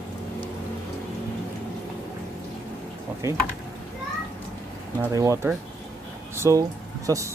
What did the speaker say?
Okay. Natay water. So sa